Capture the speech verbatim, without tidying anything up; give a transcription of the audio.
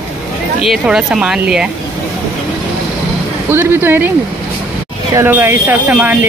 ये थोड़ा सामान लिया है, उधर भी तो है रिंग। चलो गाइस सब सामान ले।